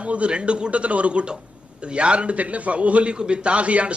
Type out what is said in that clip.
ரெண்டு கூட்டத்துல ஒரு கூட்டம், அது யாருன்னு தெரியல. ஃபஉஹ்லிகு பித்தாகியான்னு.